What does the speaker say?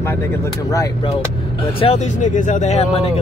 My nigga looking right, bro. But tell these niggas how they have my nigga.